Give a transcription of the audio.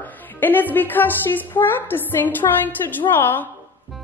And it's because she's practicing trying to draw.